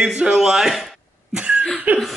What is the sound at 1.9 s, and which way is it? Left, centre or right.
Chuckle, right.